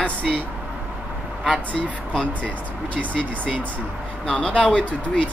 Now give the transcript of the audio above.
See active context, which is the same thing. Now another way to do it.